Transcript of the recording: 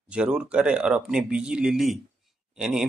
जरूर करें और अपनी बिजी लिली यानी।